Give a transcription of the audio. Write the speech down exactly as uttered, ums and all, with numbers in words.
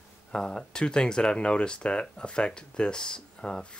Uh, two things that I've noticed that affect this uh,